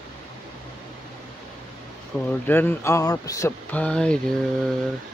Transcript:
Golden Orb Spider.